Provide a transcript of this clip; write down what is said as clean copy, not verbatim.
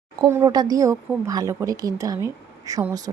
কুমড়োটা দিয়েও খুব ভালো করে কিন্তু আমি সমস্ত।